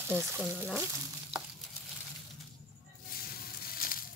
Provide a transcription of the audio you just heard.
వేసుకోండి అలా.